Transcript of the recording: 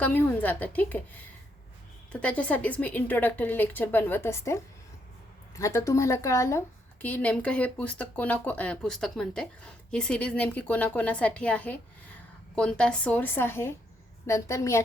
कमी होऊन जातं. ठीक आहे, तर त्याच्यासाठीच मी इंट्रोडक्टरी लेक्चर बनवत असते. आता तुम्हाला कळालं की नेमकं हे पुस्तक पुस्तक म्हणते, ही सिरीज नेमकी कोणाकोणासाठी आहे, कोणता सोर्स आहे. नंतर मी.